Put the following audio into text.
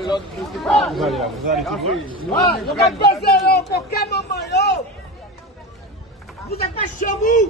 Yo ka peze yo, koké manman yo. Vous êtes pas chez vous.